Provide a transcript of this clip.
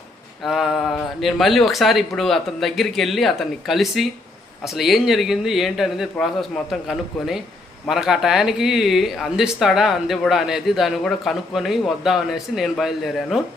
నేను మళ్ళీ ఒకసారి ఇప్పుడు అతని దగ్గరికి వెళ్ళి అతన్ని కలిసి అసలు ఏం జరిగింది ఏంటి అనేది ప్రాసెస్ మొత్తం కనుక్కొని మనకు ఆ టయానికి అందిస్తాడా అందివ్వడా అనేది దాన్ని కూడా కనుక్కొని వద్దాం అనేసి నేను బయలుదేరాను.